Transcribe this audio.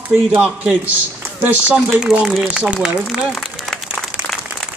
Feed our kids. There's something wrong here somewhere, isn't there?